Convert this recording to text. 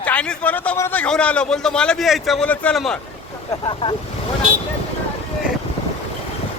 Chinese बनवता बनवता घेऊन आलो, बोलतो मला बी यायचं, बोलत चल मग.